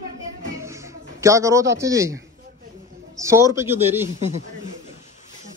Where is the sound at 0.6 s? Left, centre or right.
Centre.